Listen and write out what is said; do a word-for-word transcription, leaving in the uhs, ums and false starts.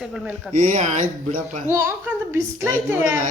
ಮೇಲೆ. ಏ, ಆಯ್ತು ಬಿಡಪ್ಪ. ಹೋಗಂತ ಬಿಸ್ಲೈತೆ. ನೋಡೋಣ.